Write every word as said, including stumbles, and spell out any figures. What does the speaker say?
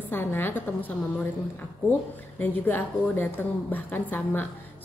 Sana ketemu sama murid-murid aku, dan juga aku datang bahkan sama.